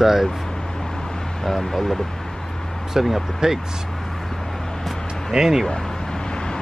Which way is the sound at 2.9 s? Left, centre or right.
Centre.